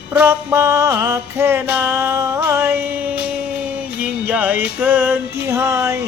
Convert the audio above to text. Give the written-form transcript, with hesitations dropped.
รักมากแค่ไหน ยิ่งใหญ่เกินที่ให้